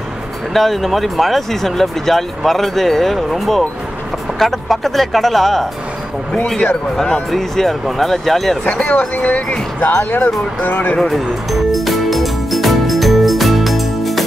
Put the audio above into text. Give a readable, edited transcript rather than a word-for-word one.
ரெண்டாவது இந்த மாதிரி மழை சீசனில் இப்படி ஜாலி வர்றது ரொம்ப பக்கத்துல கடலா கூலிங்காக இருக்கும். ஆமாம், ப்ரீஸியாக இருக்கும், நல்லா ஜாலியாக இருக்கும். சென்னை வாசிங்களுக்கு ஜாலியான ரோடு இது.